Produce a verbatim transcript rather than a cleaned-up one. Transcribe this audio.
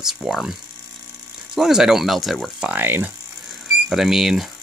It's warm. As long as I don't melt it, we're fine. But I mean,